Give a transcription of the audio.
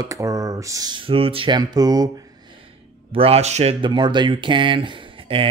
Or Soothe shampoo. Brush it the more that you can.